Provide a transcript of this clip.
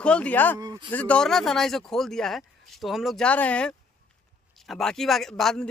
खोल दिया, जैसे दौड़ना था ना इसे खोल दिया है। तो हम लोग जा रहे हैं, बाकी बाद में।